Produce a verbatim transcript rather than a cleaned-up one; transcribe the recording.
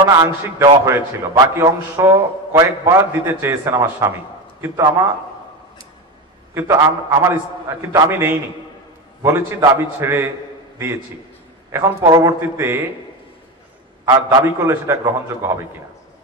আংশিক দেওয়া হয়েছিল, বাকি অংশ কয়েকবার দিতে চেয়েছেন আমার স্বামী, কিন্তু আমার কিন্তু আমার কিন্তু আমি নেইনি, বলেছি দাবি ছেড়ে দিয়েছি। এখন পরবর্তীতে আর দাবি করলে সেটা গ্রহণযোগ্য হবে কিনা?